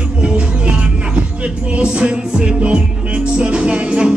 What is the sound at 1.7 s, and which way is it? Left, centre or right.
Music, right.